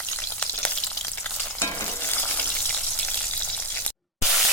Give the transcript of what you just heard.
(no speech)